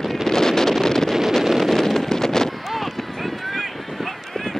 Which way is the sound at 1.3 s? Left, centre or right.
Centre.